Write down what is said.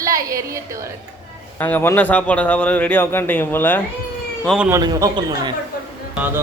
நல்லா எரியட்டு உனக்கு. நாங்கள் பண்ண சாப்பாடை சாப்பிட்றது ரெடியாக உட்காந்துட்டீங்க போல். ஓப்பன் பண்ணுங்க, ஓப்பன் பண்ணுங்க. அது.